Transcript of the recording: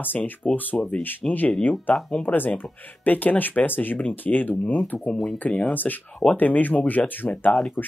Paciente, por sua vez, ingeriu, tá? Como, por exemplo, pequenas peças de brinquedo, muito comum em crianças, ou até mesmo objetos metálicos.